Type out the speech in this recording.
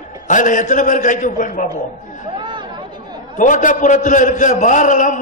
அதுல எத்தனை பேர் கை தூக்குவேன்னு பார்ப்போம். தோட்டப்புறத்துல இருக்க பாரெல்லாம்.